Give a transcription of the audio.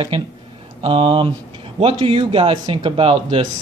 Second. What do you guys think about this